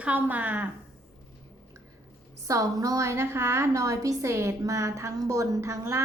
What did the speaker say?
เข้ามา2นอยนะคะ นอยพิเศษมาทั้งบนทั้งล่าง